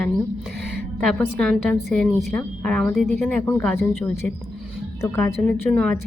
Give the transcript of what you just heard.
জানিও। তারপর স্নান টান সেরে নিয়েছিলাম। আর আমাদের এদিকে না এখন গাজন চলছে, তো গাজনের জন্য আজ।